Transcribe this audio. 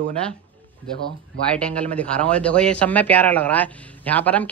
है, देखो white angle में दिखा रहा हूँ, देखो ये सब में प्यारा लग रहा है। यहाँ पर हम।